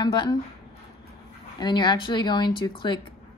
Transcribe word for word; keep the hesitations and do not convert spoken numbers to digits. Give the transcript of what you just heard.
Button, and then you're actually going to click.